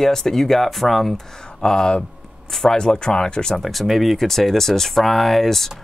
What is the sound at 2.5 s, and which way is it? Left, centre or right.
Speech, centre.